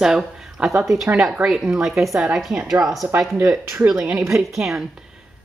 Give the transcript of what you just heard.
So I thought they turned out great, and like I said, I can't draw, so if I can do it, truly anybody can.